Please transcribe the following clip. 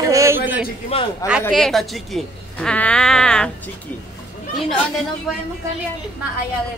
Heidi. Chiquimán, a la galleta Chiqui. Ah. Chiqui. ¿Y dónde no podemos cambiar? Más allá de